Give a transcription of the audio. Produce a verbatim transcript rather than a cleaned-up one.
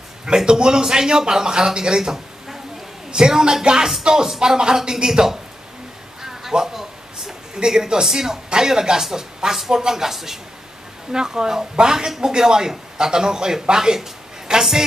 May tumulong sa inyo para makarating ka rito. Sinong naggastos para makarating dito? Wa- hindi ganito. Sino? Tayo naggastos. Passport lang gastos yun. Nako. Oh, bakit mo ginawa yun? Tatanong ko kayo, bakit? Kasi